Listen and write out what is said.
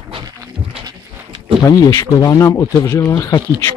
Paní Ježková nám otevřela chatičku.